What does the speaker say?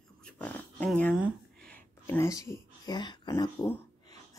Aku suka kenyang pakai nasi ya, karena aku.